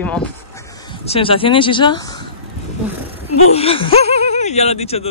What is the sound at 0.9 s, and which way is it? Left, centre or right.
Speech, centre.